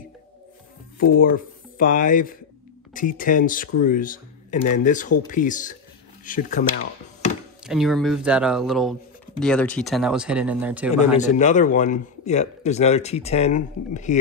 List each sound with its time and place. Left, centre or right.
1.2 s a man's voice: left
7.6 s speech: centre
11.1 s a man's voice: centre